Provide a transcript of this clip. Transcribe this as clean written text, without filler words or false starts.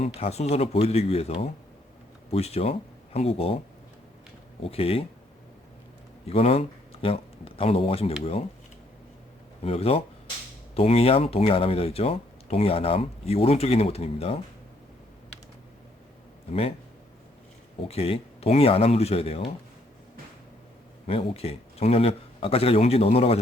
다 순서를 보여드리기 위해서 보이시죠? 한국어 오케이. 이거는 그냥 다음으로 넘어가시면 되고요. 그럼 여기서 동의함, 동의 안함이 되어 있죠? 동의 안함, 이 오른쪽에 있는 버튼입니다. 그다음에 오케이. 동의 안함 누르셔야 돼요. 네, 오케이. 정렬 아까 제가 용지 넣어놓으라고.